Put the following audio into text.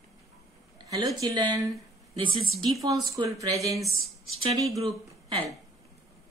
Hello children, this is Depaul School presents Study Group Help.